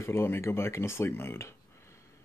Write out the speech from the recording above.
If it'll let me go back into sleep mode.